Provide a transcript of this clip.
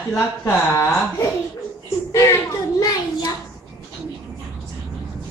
ที่รักขา จุดไหนอ่ะ